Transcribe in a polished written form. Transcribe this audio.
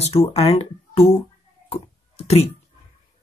2 and 2 3.